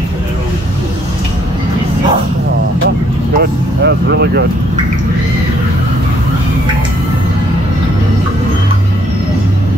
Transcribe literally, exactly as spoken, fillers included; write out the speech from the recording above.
Oh, good. That's really good.